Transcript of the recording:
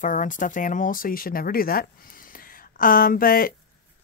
Fur on stuffed animals, so you should never do that. But